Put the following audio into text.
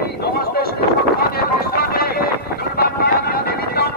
Namaste.